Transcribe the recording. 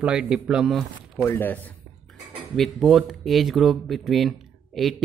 Diploma holders, with both age group between 18